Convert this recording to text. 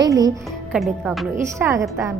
ಶೈಲಿ ಖಂಡಿತವಾಗ್ಲೂ ಇಷ್ಟ ಆಗುತ್ತಾ.